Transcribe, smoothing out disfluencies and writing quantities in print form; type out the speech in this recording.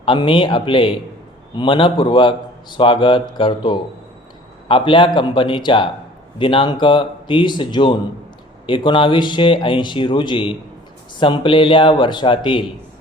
आम्ही आपले मनपूर्वक स्वागत करतो. आपल्या कंपनीच्या दिनांक 30 जून 1980 रोजी संपलेल्या वर्षातील.